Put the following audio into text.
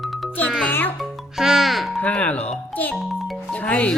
เจ็ดแล้ว ห้า ห้าเหรอ เจ็ด ใช่